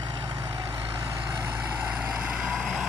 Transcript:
(no speech)